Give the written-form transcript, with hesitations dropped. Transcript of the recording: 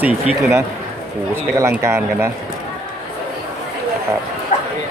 4 กิกเลยนะโอ้โหสเปคอลังการกันนะ ครับ